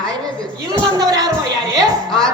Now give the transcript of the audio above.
ಇಲ್ಲಂದವ್ರು ಯಾರು ಯಾರೇ?